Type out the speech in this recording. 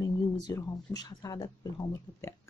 You with your homework، مش هساعدك في ال homework بتاعك.